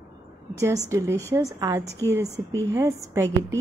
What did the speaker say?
Just delicious. आज की recipe है स्पैगेटी।